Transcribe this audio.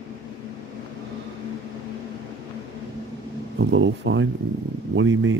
A little fine? What do you mean?